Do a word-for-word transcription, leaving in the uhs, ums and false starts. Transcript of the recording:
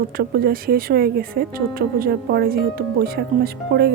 চৈত্র পূজা শেষ হয়ে গেছে। চৈত্র পূজার পরে যেহেতু বৈশাখ মাস পড়ে।